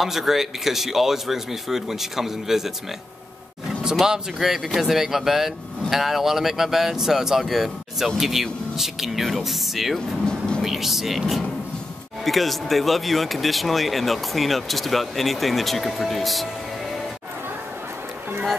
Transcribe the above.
Moms are great because she always brings me food when she comes and visits me. So moms are great because they make my bed, and I don't want to make my bed, so it's all good. They'll give you chicken noodle soup when you're sick. Because they love you unconditionally and they'll clean up just about anything that you can produce. A